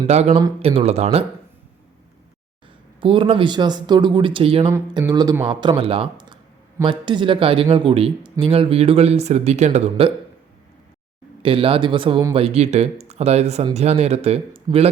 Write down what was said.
ഉണ്ടാകണം എന്നുള്ളതാണ്. പൂർണ്ണ വിശ്വാസത്തോടു കൂടി ചെയ്യണം എന്നുള്ളത് മാത്രമല്ല, മറ്റ് ചില കാര്യങ്ങൾ കൂടി നിങ്ങൾ വീടുകളിൽ ശ്രദ്ധിക്കേണ്ടതുണ്ട്. എല്ലാ ദിവസവും വൈകിട്ട്, അതായത് സന്ധ്യാനേരത്ത്.